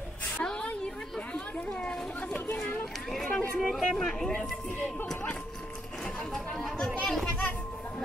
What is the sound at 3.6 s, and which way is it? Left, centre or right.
Speech, centre.